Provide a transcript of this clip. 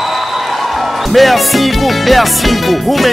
6565, Rubem.